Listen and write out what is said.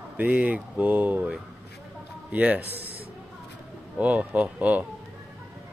Big boy. Yes. Oh ho ho.